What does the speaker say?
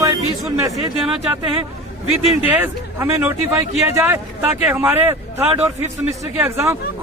Peaceful message देना चाहते हैं, with in days हमें नोटिफाई किया जाए ताकि हमारे थर्ड और फिफ्थ सेमेस्टर के एग्जाम।